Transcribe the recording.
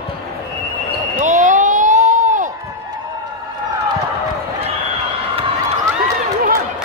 No!